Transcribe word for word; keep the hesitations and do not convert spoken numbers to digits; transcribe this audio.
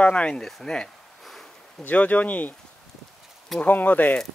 ないんですね。徐々に日本語で。